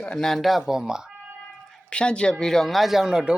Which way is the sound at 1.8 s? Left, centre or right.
Centre.